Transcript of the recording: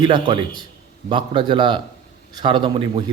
মহিলা কলেজ, বাঁকুড়া জেলা সারদামণি মহিলা।